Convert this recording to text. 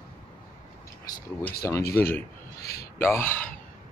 Spróbuję stanąć wyżej. No.